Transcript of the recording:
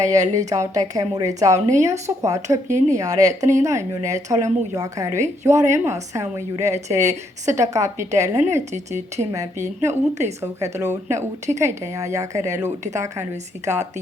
ရဲ့လေကြောင်းတိုက်ခိုက်မှုတွေကြောင့်နေရပ်စွန့်ခွာထွက်ပြေးနေရတဲ့တနင်္သာရီမြို့နယ်ချောလက်မှုရွာခံတွေရွာထဲမှာဆန်ဝင်ယူတဲ့အချိန်စစ်တပ်ကပစ်တဲ့လက်နက်ကြီးကျည်ထိမှန်ပြီး2ဦးသေဆုံးခဲ့တယ်လို့2ဦးထိခိုက်ဒဏ်ရာရခဲ့တယ်လို့ဒေသခံတွေဆီကသိ